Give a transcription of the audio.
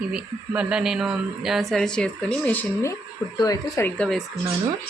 ఇవి మళ్ళీ నేను సరి చేసుకుని మెషిన్ని కుట్టు అయితే సరిగ్గా వేసుకున్నాను.